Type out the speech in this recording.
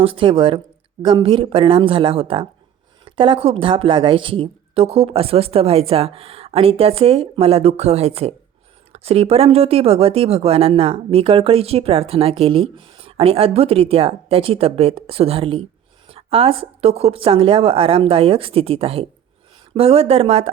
संस्थेवर गंभीर परिणाम झाला होता. त्याला खूप धाप लागायची, तो खूप अस्वस्थ व्हायचा आणि त्याचे मला दुःख व्हायचे. श्री परमज्योती भगवती भगवानांना मी कळकळीची प्रार्थना केली आणि अद्भुतरित्या त्याची तब्येत सुधारली. आज तो खूप चांगल्या व आरामदायक स्थितीत आहे. भगवत धर्मात.